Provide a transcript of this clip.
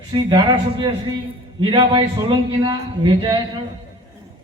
શ્રી ધારાસભ્ય શ્રી હીરાભાઈ સોલંકીના નેજા હેઠળ.